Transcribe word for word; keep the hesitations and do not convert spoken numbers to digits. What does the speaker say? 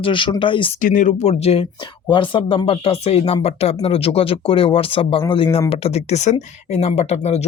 সাজেশনটা স্ক্রিনের উপর যে হোয়াটসঅ্যাপ নাম্বারটা আছে, এই নাম্বারটা আপনারা যোগাযোগ করে হোয়াটসঅ্যাপ বাংলা লিঙ্ক নাম্বারটা দেখতেছেন, এই নাম্বারটা আপনারা।